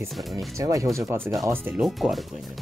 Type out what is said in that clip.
フェスティバルのミクちゃんは表情パーツが合わせて6個あることになります。